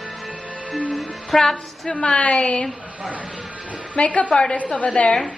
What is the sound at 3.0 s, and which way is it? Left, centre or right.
Speech, right.